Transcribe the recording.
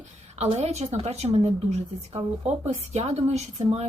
Але, чесно кажучи, мене дуже зацікавив опис. Я думаю, що це має